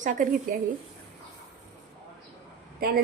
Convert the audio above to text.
साखर घेतली आहे. त्यानंतर.